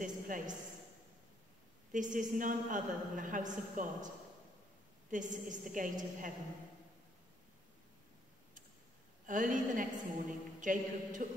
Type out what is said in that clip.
This place? This is none other than the house of God. This is the gate of heaven. Early the next morning, Jacob took